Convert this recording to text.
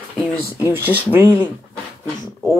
He was just really, he was